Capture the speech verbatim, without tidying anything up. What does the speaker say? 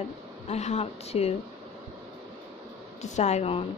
I have to decide on.